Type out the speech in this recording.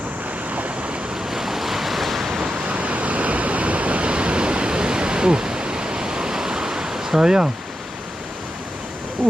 Oh. Sayang.